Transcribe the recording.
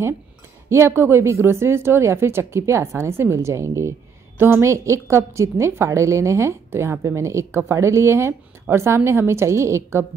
हैं। ये आपको कोई भी ग्रोसरी स्टोर या फिर चक्की पे आसानी से मिल जाएंगे। तो हमें 1 कप जितने फाड़े लेने हैं। तो यहाँ पे मैंने 1 कप फाड़े लिए हैं और सामने हमें चाहिए 1 कप।